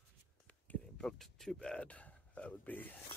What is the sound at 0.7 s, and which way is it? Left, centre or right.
A man's voice, centre.